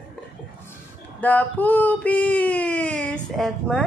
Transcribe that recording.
The poopies and my